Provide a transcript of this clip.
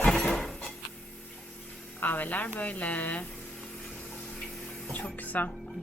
Kahveler böyle. Çok güzel.